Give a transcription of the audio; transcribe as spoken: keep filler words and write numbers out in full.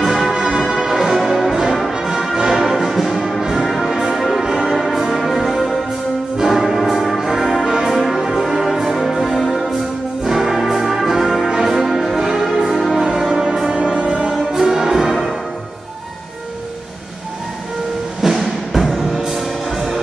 (no speech)